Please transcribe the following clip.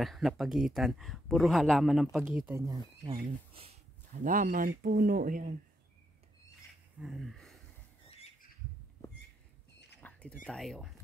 Na pagitan. Puro halaman ang pagitan yan. Yan. Halaman, puno, yan. Yan. Dito tayo.